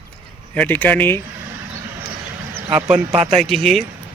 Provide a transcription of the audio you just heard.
या ठिकाणी आपण पाहताय की हे.